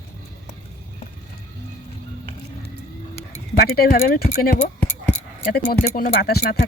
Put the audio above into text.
বাটিটা এইভাবে আমি ঠুকে নেব যাতে মধ্যে কোনো বাতাস না থাকে।